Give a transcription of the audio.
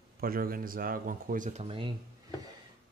Pode organizar alguma coisa também.